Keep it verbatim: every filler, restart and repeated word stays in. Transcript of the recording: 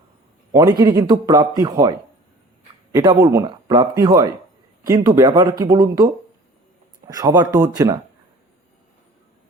অনেকেরই কিন্তু প্রাপ্তি হয়, এটা বলবো না, প্রাপ্তি হয়, কিন্তু ব্যাপার কি বলুন তো, সবার তো হচ্ছে না।